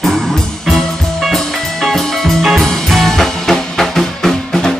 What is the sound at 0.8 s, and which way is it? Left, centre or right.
Music, centre.